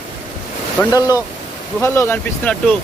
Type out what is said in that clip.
కొండల్లో గుహల్లో కనిపిస్తున్నట్టు.